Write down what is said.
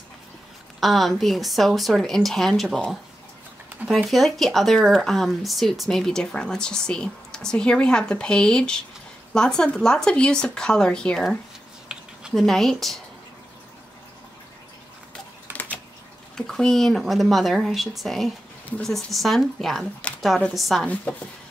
Being so sort of intangible. But I feel like the other suits may be different. Let's just see. So here we have the page. Lots of use of color here. The knight, the queen, or the mother, I should say. Was this the son? Yeah, the daughter, the son.